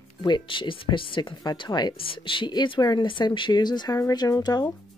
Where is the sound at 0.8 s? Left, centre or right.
Left.